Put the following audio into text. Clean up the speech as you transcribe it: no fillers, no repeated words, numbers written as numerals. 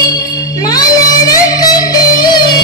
மலரக் கண்டேன்.